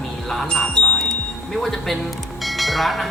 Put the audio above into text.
มีร้านหลากหลาย ไม่ว่าจะเป็น ร้านอา